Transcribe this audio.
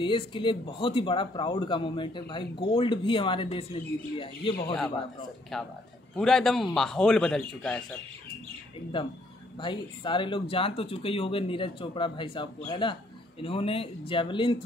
देश के लिए बहुत ही बड़ा प्राउड का मोमेंट है भाई, गोल्ड भी हमारे देश ने जीत लिया है, ये बहुत ही बड़ा प्राउड। सर, क्या बात है, पूरा एकदम माहौल बदल चुका है सर। एकदम भाई, सारे लोग जान तो चुके ही हो गए नीरज चोपड़ा भाई साहब को, है ना। इन्होंने जेवलिन।